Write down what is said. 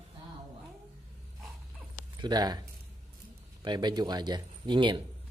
Sudah. Pakai baju aja. Dingin.